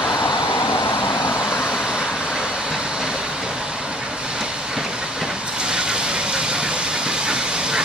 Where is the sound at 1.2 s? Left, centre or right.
Centre.